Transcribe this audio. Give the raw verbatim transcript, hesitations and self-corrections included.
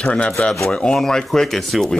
Turn that bad boy on right quick and see what we